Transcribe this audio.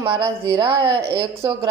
हमारा ज़ीरा है 100 ग्राम।